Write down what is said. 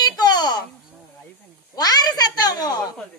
మీకు వారసత్వము.